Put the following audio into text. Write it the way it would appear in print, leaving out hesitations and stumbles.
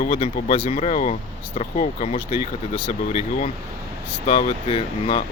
Проводимо по базі МРЕО, страховка, можете їхати до себе в регіон, ставити на